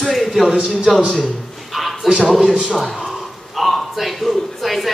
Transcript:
最屌的新造型，我想要变帅。啊，再酷再。